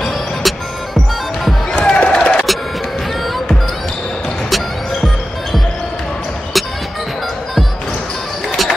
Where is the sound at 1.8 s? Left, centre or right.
Left.